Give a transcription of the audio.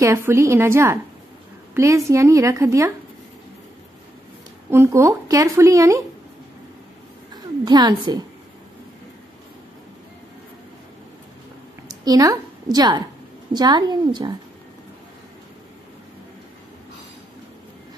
Carefully in a jar. Place यानी रख दिया उनको, केयरफुली यानी ध्यान से, इन अ जार, जार यानी जार।